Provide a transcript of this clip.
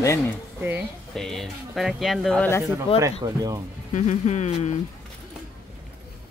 Denis. Sí. Sí. Para aquí anduvo la cipota. Fresco el león.